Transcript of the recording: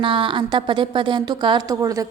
ಅಂತ ಪದೇ ಪದೇ ಅಂತೂ ಕಾರ್ ತೊಗೊಳೋದಕ್ಕೆ.